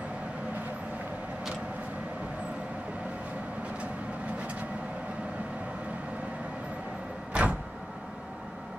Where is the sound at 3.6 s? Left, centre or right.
Right.